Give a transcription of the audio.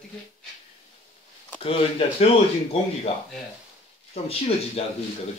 그 이제 더워진 공기가 좀 식어지지 않습니까? 그죠?